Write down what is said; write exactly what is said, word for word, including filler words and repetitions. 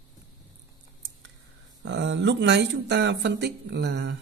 À, lúc nãy chúng ta phân tích là.